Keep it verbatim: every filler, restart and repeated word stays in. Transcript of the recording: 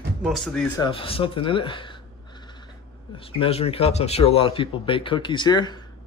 Most of these have something in it. There's measuring cups. I'm sure a lot of people bake cookies here.